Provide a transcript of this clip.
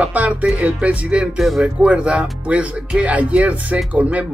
Aparte, el presidente recuerda pues que ayer se conmemoró